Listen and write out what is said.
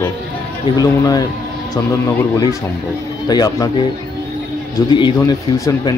এগুলো মনে হয় চন্দননগর বলেই সম্ভব। তাই আপনাকে যদি এই ধরনের ফিউশন।